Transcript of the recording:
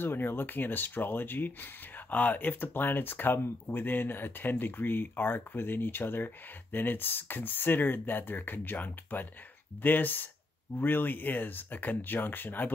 When you're looking at astrology, if the planets come within a 10-degree arc within each other, then it's considered that they're conjunct. But this really is a conjunction.